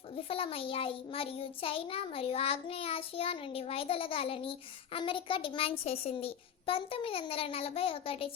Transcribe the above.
విఫలమయ్యాయి మరియు చైనా మరియు ఆగ్నేయాసియా నుండి వైదొలగాలని అమెరికా డిమాండ్ చేసింది. 1941.